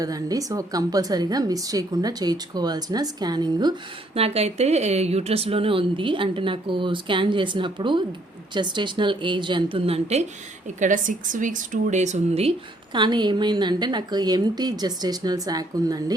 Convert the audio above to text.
కదండి. సో కంపల్సరీగా మిస్ చేయకుండా చేయించుకోవాల్సిన స్కానింగ్. నాకైతే యూట్రస్లోనే ఉంది. అంటే నాకు స్కాన్ చేసినప్పుడు జెస్టేషనల్ ఏజ్ ఎంత ఉందంటే ఇక్కడ 6 weeks 2 days ఉంది. కానీ ఏమైందంటే నాకు empty gestational sac ఉందండి.